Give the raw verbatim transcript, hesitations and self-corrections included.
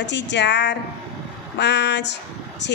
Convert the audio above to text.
પછી ચાર, પાંચ.